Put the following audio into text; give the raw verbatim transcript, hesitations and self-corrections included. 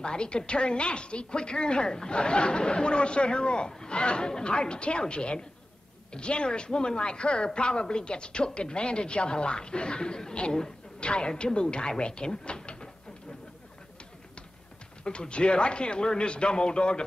Anybody could turn nasty quicker than her. I wonder what set her off. Hard to tell, Jed. A generous woman like her probably gets took advantage of a lot. And tired to boot, I reckon. Uncle Jed, I can't learn this dumb old dog to